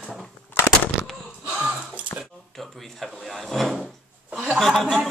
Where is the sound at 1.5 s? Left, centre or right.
Centre.